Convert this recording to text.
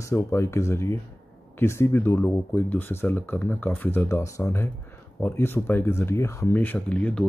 इस उपाय के ज़रिए किसी भी दो लोगों को एक दूसरे से अलग करना काफ़ी ज़्यादा आसान है और इस उपाय के ज़रिए हमेशा के लिए दो।